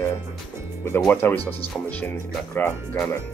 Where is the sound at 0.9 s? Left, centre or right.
Left.